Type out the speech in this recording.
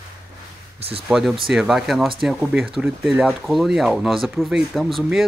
Vocês podem observar que a nossa tem a cobertura de telhado colonial. Nós aproveitamos o mesmo